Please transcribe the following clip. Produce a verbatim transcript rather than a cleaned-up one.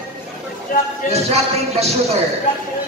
Distracting the shooter.